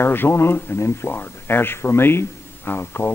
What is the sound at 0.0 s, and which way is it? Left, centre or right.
A man's voice, left.